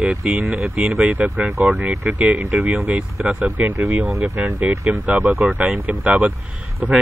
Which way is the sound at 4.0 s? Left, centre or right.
Centre.